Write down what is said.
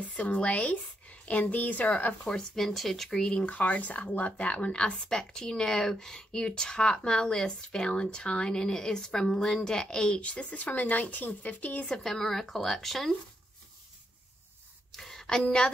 Some lace. And these are, of course, vintage greeting cards. I love that one. I expect you know you top my list, Valentine. And it is from Linda H. This is from a 1950s ephemera collection. Another